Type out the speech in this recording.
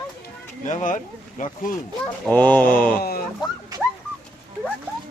Ne var? Rakun. Oo.